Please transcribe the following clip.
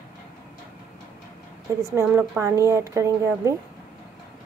फिर इसमें हम लोग पानी ऐड करेंगे अभी।